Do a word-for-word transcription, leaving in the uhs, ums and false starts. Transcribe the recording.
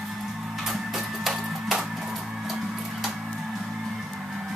(no speech)